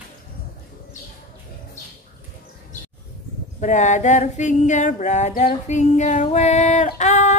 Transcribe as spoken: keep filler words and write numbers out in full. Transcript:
Brother finger, brother finger, where are